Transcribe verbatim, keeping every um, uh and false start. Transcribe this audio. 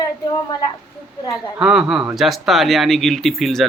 तेव्हा मला खूप राग आला. हां हां जास्त आले आणि गिल्टी फील झालं.